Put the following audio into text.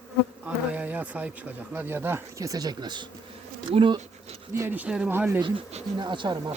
Anaya ya sahip çıkacaklar ya da kesecekler. Bunu diğer işlerimi halledin, yine açarım.